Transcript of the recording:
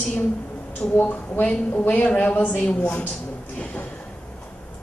To work wherever they want.